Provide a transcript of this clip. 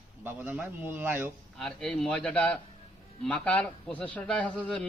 বাবা জামাই মূল নায়ক। আর এই ময়দাটা মাখার প্রসেসটাই হচ্ছে যে।